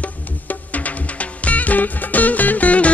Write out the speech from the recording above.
(no speech)